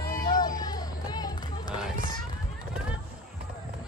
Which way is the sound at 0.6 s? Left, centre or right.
Centre.